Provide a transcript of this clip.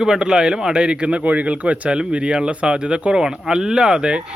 ഇൻക്യുബേറ്ററിലായാലും അടയിരിക്കുന്ന കോഴികൾക്ക് വെച്ചാലും വിരിയാനുള്ള സാധ്യത കുറവാണ്. അല്ലാതെ